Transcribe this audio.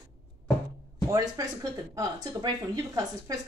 Or this person took a break from you because this person